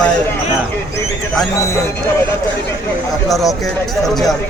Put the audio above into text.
आणि आपला रॉकेट सर्जा.